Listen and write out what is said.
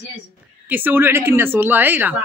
كيسولوا عليك الناس والله الا.